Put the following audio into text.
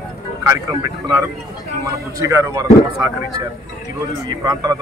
కార్యక్రమం పెట్టుకున్నారు. మన బుజ్జి గారు వారందరూ సహకరించారు. ఈరోజు ఈ ప్రాంతాల.